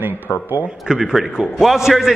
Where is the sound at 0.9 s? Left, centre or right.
Centre.